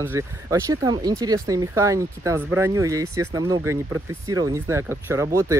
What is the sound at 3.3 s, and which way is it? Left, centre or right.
A man's voice, centre.